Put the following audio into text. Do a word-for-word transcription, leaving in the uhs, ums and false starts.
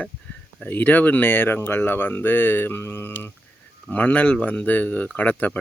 இரவு நேரங்களில் வந்து மணல் வந்து கடத்தப்ப.